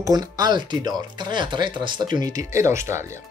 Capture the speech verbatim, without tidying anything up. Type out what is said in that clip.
Con Altidore, tre a tre tra Stati Uniti ed Australia.